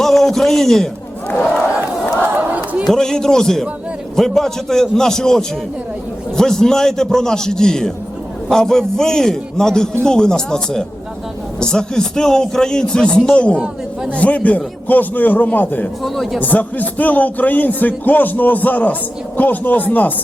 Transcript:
Слава Україні! Дорогі друзі, ви бачите наші очі, ви знаєте про наші дії, а ви надихнули нас на це. Захистили українці знову вибір кожної громади. Захистили українці кожного зараз, кожного з нас.